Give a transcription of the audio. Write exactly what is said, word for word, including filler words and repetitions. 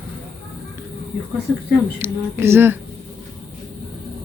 Yufkası güzelmiş, fena değil. Güzel.